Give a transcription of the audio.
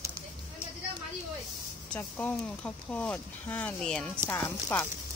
จะก้งข้าวโพด5 เหรียญ3 ฝัก